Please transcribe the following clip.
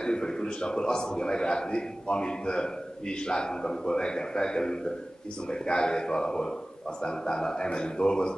Külföldi turista, akkor azt fogja meglátni, amit mi is látunk, amikor reggel felkelünk, iszunk egy kávét valahol, aztán utána elmegyünk dolgozni.